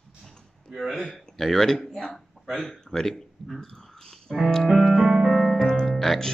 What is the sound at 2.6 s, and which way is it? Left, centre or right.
Speech, centre.